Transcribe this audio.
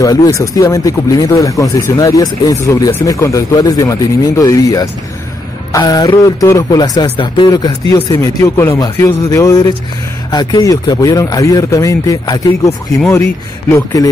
Evalúe exhaustivamente el cumplimiento de las concesionarias en sus obligaciones contractuales de mantenimiento de vías. Agarró el toro por las astas. Pedro Castillo se metió con los mafiosos de Odebrecht, aquellos que apoyaron abiertamente a Keiko Fujimori, los que le